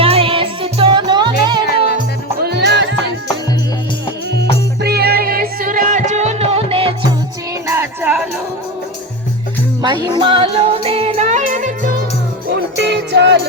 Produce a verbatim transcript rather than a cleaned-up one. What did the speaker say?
యేసుతోను నేను ఉల్లాసింతు. ప్రియ యేసురాజును నే చూచిన చాలు, మహిమలో నేనాయనతో ఉంటే చాలు.